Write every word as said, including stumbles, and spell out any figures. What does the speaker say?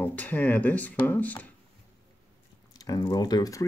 I'll tare this first, and we'll do three.